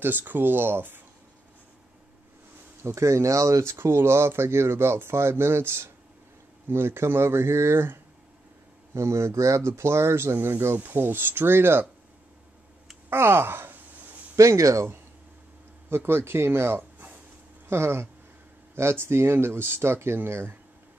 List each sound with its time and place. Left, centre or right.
0.0 s speech: right
2.8 s speech: right
3.7 s speech: right
8.9 s speech: right
9.7 s speech: right
13.1 s sigh: right
14.3 s speech: right
15.9 s speech: right